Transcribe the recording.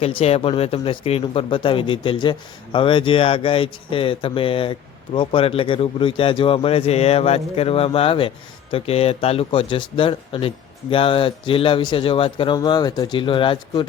છે એ પણ મેં તમને સ્ક્રીન ઉપર બતાવી દીધેલ છે. હવે જે આ ગાય છે તમે પ્રોપર એટલે કે રૂબરૂ ક્યાં જોવા મળે છે એ વાત કરવામાં આવે તો કે તાલુકો જસદણ અને જિલ્લા વિશે જો વાત કરવામાં આવે તો જિલ્લો રાજકોટ.